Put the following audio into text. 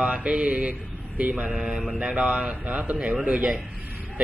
Cái khi mà mình đang đo đó, tín hiệu nó đưa về.